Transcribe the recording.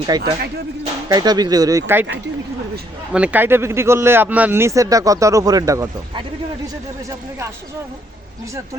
কাইটা? কাইটেও বিক্রি করি। কাইটা বিক্রি করি। ওই কাইট কাইটেও বিক্রি করি বেশি। মানে কাইটা বিক্রি করলে আপনার নিচেরটা কত আর উপরেরটা কত? কাইটে বিক্রি করে নিচে বেশি আপনাকে 800, নিচে।